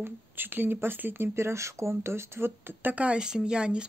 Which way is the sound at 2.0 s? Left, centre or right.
Right.